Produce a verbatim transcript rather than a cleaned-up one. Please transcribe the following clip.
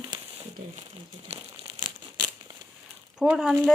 Four hundred.